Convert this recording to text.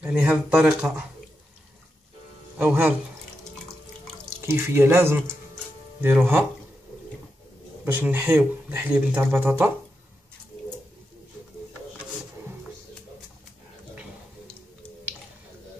يعني هذه الطريقة او هذه الكيفية لازم نديروها باش نحيو الحليب نتاع البطاطا.